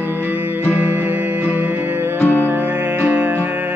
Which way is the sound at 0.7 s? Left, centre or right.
Right.